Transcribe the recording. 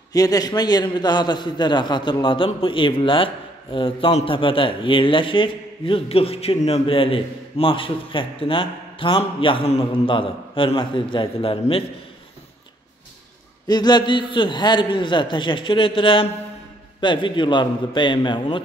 Yerləşmə yerini bir daha da sizlərə xatırladım. Bu evlər Cantəpədə yerləşir. 142 nömrəli marşrut xəttinə tam yaxınlığındadır. Hörmətli izləyicilərimiz. İzlədiyiniz üçün hər birinizə təşəkkür edirəm və videolarımızı bəyənməyi unutmayın.